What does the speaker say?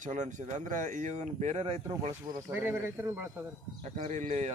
ಚಲೋ ಅನ್ಸಿದೆ. ಅಂದ್ರೆ ಇದನ್ನ ಬೇರೆ ರೈತರು ಬಳಸ್ಬೋದಾ ಸರ್? ಬೇರೆ ಬೇರೆ ರೈತರನ್ನು ಬಳಸೋದ್ರಿ. ಯಾಕಂದ್ರೆ ಇಲ್ಲಿ.